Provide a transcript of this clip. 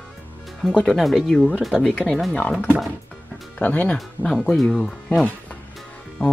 Không có chỗ nào để vừa hết, tại vì cái này nó nhỏ lắm các bạn. Các bạn thấy nè, nó không có vừa, thấy không?